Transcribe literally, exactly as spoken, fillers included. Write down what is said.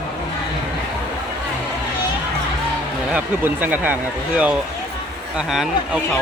นี่นะครับคือบุญสังฆทานครับก็คือเอา อาหารเอาเขา